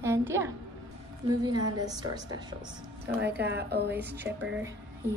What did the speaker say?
And yeah, moving on to store specials. So I got Always Chipper.